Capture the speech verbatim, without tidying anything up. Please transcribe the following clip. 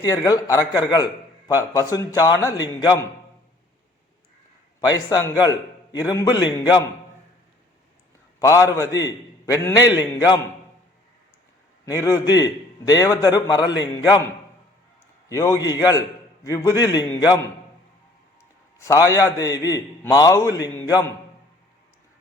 தைத்தியர்கள் அரக்கர்கள் ப பசுஞ்சாண லிங்கம். பைசங்கள் இரும்பு லிங்கம். பார்வதி வெண்ணெய் லிங்கம். நிருதி தேவதரு மரலிங்கம். யோகிகள் விபூதி லிங்கம். சாயாதேவி மாவு லிங்கம்.